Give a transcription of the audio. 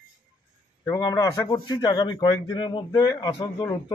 এবং আমরা আশা করছি যে আগামী কয়েকদিনের মধ্যে আসানসোল উত্তর।